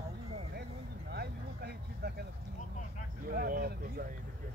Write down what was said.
Um de nylon, uma carretilha daquela pequenininha. E um óculos ainda.